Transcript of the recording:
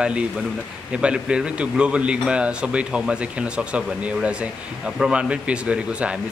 नेपाली भनौँ न, नेपाली प्लेयर पनि त्यो ग्लोबल लिगमा सबै ठाउँमा चाहिँ खेल्न सक्छ भन्ने एउटा चाहिँ प्रमाण पनि पेस गरेको छ। हामीले।